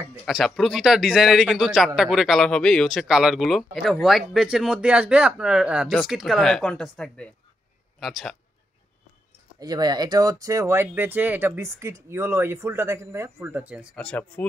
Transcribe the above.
আচ্ছা, প্রতিটা ডিজাইনেরই কিন্তু চারটা করে কালার হবে। এই হচ্ছে কালারগুলো। এটা হোয়াইট বেচের মধ্যে আসবে, আপনার বিস্কিট কালারের কন্ট্রাস্ট থাকবে। আচ্ছা, এই যে ভাইয়া এটা হচ্ছে হোয়াইট বেচে, এটা বিস্কিট ইয়েলো। এই যে ফুলটা দেখেন ভাইয়া, ফুলটা চেঞ্জ। আচ্ছা, ফুল।